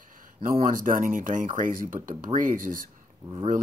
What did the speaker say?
No one's done anything crazy, but the bridge is really